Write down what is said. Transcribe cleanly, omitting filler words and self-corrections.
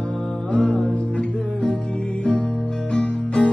जिंदगी।